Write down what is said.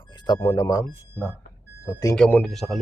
Stop muna, ma'am. No. So, tingin ka muna dito sa kaliwa.